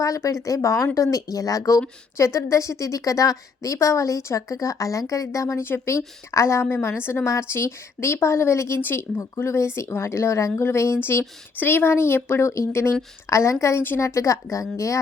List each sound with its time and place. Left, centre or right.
0.0 s a woman's voice: left
8.8 s speech: left
9.3 s a woman's voice: left